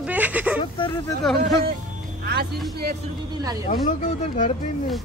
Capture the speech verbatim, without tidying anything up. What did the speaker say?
सत्तर रुपए तो हम लोग अस्सी रुपये एक सौ रुपये भी नारियल। हम लोग के उधर घर पे ही मिलता।